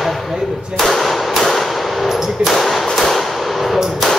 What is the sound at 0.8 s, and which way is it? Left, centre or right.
Clang, centre.